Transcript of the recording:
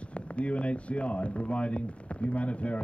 The UNHCR in providing humanitarian.